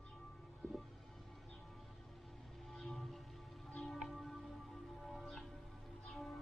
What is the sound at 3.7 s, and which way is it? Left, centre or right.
Music, centre.